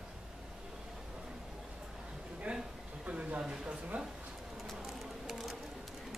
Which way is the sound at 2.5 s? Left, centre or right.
Right.